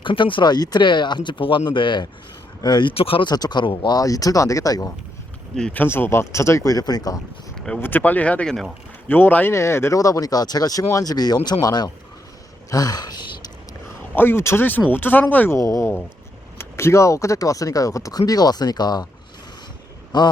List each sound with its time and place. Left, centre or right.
0.0 s speech: left
2.6 s speech: left
4.0 s speech: left
5.7 s speech: left
7.5 s a sound: centre
7.8 s speech: left
10.0 s speech: left
14.2 s speech: left
15.5 s speech: left
16.6 s speech: left
20.1 s speech: left